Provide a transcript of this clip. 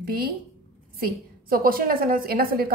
B C. So கொஸ்டினில் என்ன சொல்லியிருக்காங்க?